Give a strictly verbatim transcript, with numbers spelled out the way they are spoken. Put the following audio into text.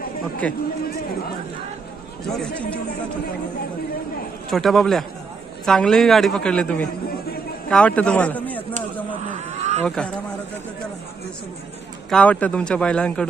Okay. छोट्या बाबल्या, चांगली गाडी पकडली तुम्ही. काय वाटतं तुम्हाला? हो का? काय वाटतं तुमच्या बैलांकडून?